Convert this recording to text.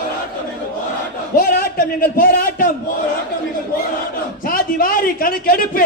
போராட்டம் எங்கள் போராட்டம். சாதி வாரி கணக்கெடுப்பு.